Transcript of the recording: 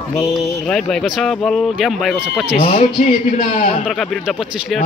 बल right भएको छ, बल game भएको छ। 25 15का विरुद्ध 25 लिएर।